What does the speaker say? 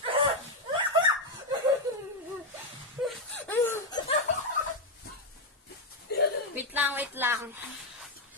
Wait lang, wait lang.